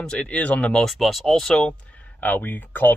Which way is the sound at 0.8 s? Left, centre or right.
Centre.